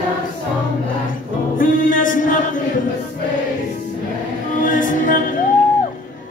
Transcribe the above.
And there's nothing but space. Oh, there's nothing.